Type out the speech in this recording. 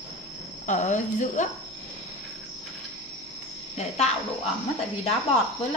Ở giữa để tạo độ ẩm, tại vì đá bọt với.